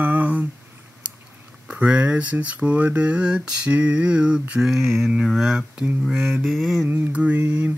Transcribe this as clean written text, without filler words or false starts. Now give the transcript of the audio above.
Presents for the children wrapped in red and green.